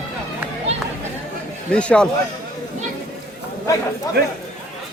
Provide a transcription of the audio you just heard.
Mishal.